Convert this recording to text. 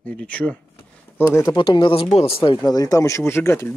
Или что? Ладно, это потом на разбор оставить надо. И там еще выжигатель.